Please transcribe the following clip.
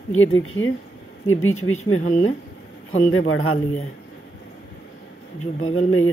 ये देखिए, ये बीच बीच में हमने फंदे बढ़ा लिए हैं। जो बगल में ये।